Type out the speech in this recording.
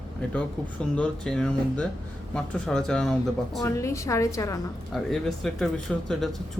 এটাও খুব সুন্দর চেনের মধ্যে, মাত্র 4.5 আনার মধ্যে পাচ্ছি। অনলি 4.5 আনা। আর এই ব্রেসলেটটার বিশেষত্ব, এটা হচ্ছে।